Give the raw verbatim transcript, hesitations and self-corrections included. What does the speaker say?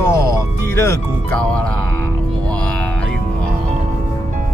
哦，地热谷到啊啦！哇，哎呦。